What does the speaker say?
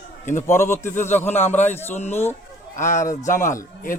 কিন্তু পরবর্তীতে যখন আমরা এই চুন্নু আর জামাল।